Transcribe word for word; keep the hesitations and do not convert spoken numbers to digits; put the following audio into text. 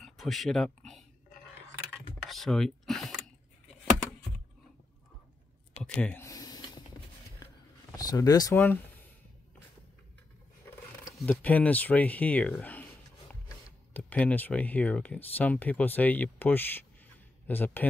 Push it up. So, okay. So this one, the pin is right here. The pin is right here. Okay. Some people say you push, there's a pin.